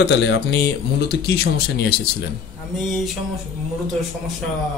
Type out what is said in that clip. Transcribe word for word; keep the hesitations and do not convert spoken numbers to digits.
তাহলে আপনি মূলত কি সমস্যা নিয়ে এসেছিলেন? আমি সমস্যা মূলত সমস্যা।